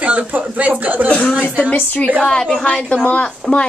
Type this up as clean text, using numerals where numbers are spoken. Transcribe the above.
It's the mystery guy behind the mic.